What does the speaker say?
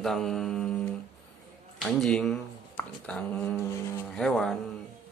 Tentang anjing, tentang hewan.